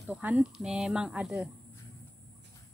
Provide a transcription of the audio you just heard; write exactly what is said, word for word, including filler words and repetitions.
Tuhan memang ada.